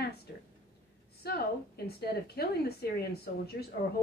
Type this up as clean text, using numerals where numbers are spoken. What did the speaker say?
Master. So, instead of killing the Syrian soldiers or